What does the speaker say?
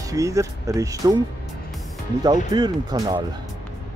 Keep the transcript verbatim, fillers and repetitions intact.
Wieder Richtung Nidau-Büren-Kanal.